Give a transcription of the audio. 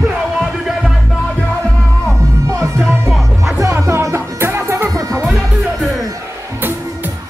I want to get like that, girl. Must camp. I can't. Tell us every pressure, what you doing?